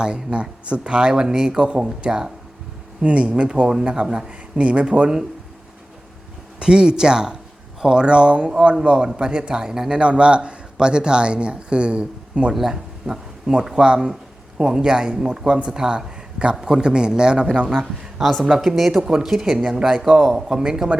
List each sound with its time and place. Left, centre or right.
0.0 s speech: right
3.0 s speech: right
6.6 s speech: right
10.0 s speech: right
12.5 s speech: centre